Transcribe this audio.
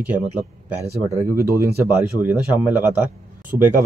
है, मतलब पहले से बेटर है, क्योंकि 2 दिन से बारिश हो रही है ना शाम में लगातार। सुबह का।